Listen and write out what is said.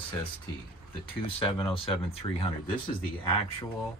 SST, the 2707-300. This is the actual